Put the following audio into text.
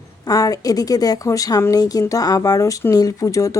আর এদিকে দেখো সামনেই কিন্তু আবারও নীল পুজো। তো।